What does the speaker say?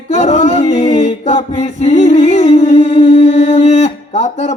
करोनी कपिसी. का तर.